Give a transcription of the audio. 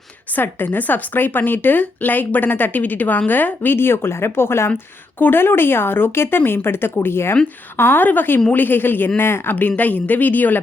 சட்டுன்னு சப்ஸ்கிரைப் பண்ணிட்டு லைக் பட்டனை தட்டி விட்டுட்டு வாங்க, வீடியோக்குள்ளார போகலாம். குடலுடைய ஆரோக்கியத்தை மேம்படுத்தக்கூடிய 6 வகை மூலிகைகள் என்ன அப்படின்னு தான் இந்த வீடியோவில்.